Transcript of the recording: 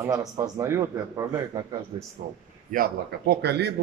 Она распознает и отправляет на каждый стол яблоко по калибру.